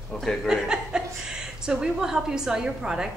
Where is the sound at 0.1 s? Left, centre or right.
Centre.